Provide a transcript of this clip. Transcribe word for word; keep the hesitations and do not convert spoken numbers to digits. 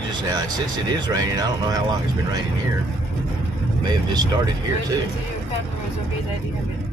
Just now, and since it is raining, I don't know how long it's been raining here. It may have just started here too. Your camera was okay that you have it.